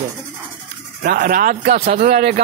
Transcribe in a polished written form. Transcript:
रात का 17 का।